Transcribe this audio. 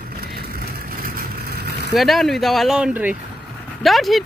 We're done with our laundry. Don't hit.